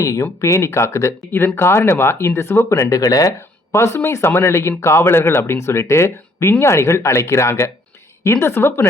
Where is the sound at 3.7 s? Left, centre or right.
Left.